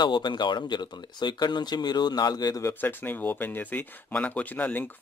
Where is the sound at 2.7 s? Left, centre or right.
Left.